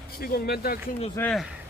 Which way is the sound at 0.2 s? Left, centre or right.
Left.